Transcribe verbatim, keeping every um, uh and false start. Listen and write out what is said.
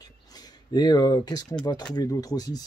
Et euh, qu'est-ce qu'on va trouver d'autre aussi?